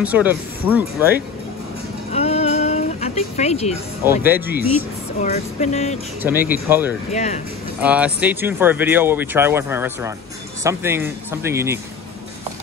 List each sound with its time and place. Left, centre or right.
0.0 s speech: centre
2.1 s a sound: centre
4.0 s speech: centre
5.2 s speech: left
6.2 s speech: centre
7.1 s speech: left
7.8 s speech: centre